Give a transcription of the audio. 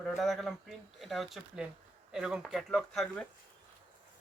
ওটা দেখালাম প্রিন্ট, এটা হচ্ছে প্লেন। এরকম ক্যাটলগ থাকবে।